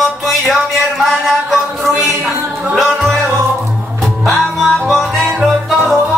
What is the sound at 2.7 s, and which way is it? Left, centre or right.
Music, centre.